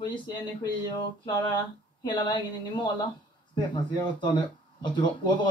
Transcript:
Få i sig energi och klara hela vägen in i mål då. Stefan sier at du var.